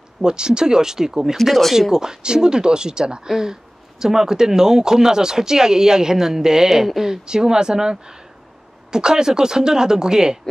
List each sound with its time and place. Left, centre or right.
0.2 s speech: centre